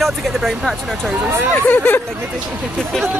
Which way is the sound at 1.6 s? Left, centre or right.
Left.